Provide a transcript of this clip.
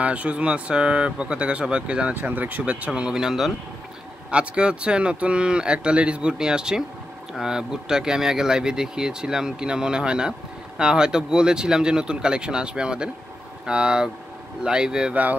Shoes master পক্ষ থেকে সবাইকে জানাচ্ছি আন্তরিক শুভেচ্ছা এবং অভিনন্দন। আজকে হচ্ছে নতুন একটা লেডিস বুট নিয়ে আসছি। বুটটাকে আমি আগে লাইভে দেখিয়েছিলাম কিনা মনে হয় না, হয়তো বলেছিলাম যে নতুন কালেকশন আসবে আমাদের লাইভে বা।